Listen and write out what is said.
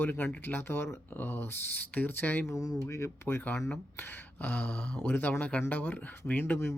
പോലും കണ്ടിട്ടില്ലാത്തവർ തീർച്ചയായും ഈ മൂവി പോയി കാണണം. ഒരു തവണ കണ്ടവർ വീണ്ടും ഈ